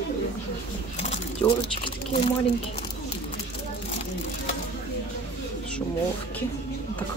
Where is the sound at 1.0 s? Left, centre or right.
Left.